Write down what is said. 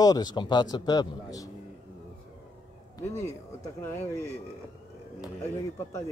This compared to pavements. نہیں، نہیں، او تکنا ہے بھئی، اگلے کی پتہ۔